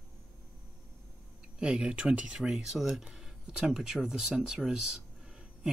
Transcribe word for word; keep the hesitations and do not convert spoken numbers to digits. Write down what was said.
There you go, twenty-three. So the, the temperature of the sensor is